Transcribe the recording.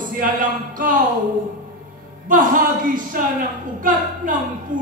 Si Alangkaw, bahagi siya ng ugat ng